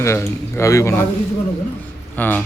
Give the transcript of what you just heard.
गावी बनवतो. बाजरीची बनवतो ना. हां.